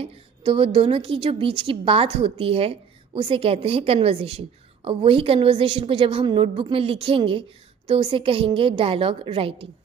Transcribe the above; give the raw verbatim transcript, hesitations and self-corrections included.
तो वो दोनों की जो बीच की बात होती है उसे कहते हैं कन्वर्जेशन। और वही कन्वर्जेशन को जब हम नोटबुक में लिखेंगे तो उसे कहेंगे डायलॉग राइटिंग।